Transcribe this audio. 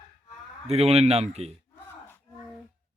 দিদিমণির নাম কি?